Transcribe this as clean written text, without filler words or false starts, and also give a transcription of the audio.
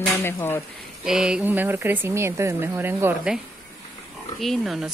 Un mejor crecimiento y un mejor engorde y no nos